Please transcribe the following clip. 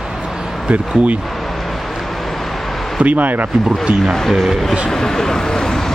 Per cui prima era più bruttina.